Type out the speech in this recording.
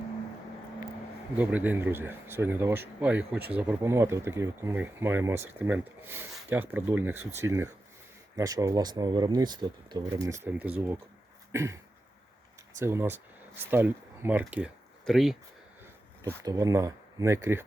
Добрий день, друзі! Сьогодні до вашої уваги хочу запропонувати отакий от ми маємо асортимент тяг продольних суцільних нашого власного виробництва, тобто виробництва МТЗОК. Це у нас сталь марки 3, тобто вона не крихка.